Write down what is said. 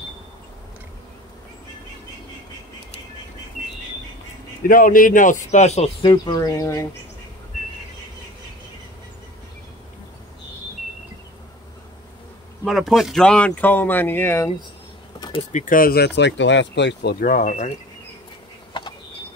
You don't need no special soup or anything. I'm gonna put drawing comb on the ends, just because that's like the last place they'll draw it, right?